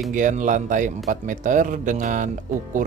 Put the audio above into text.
Ketinggian lantai 4 meter dengan ukuran